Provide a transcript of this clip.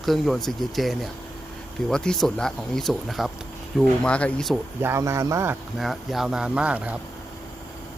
เครื่องยนต์ 4JJ เนี่ย ถือว่าที่สุดละของอีซูนะครับ อยู่มากับอีซูยาวนานมากนะฮะยาวนานมากนะครับ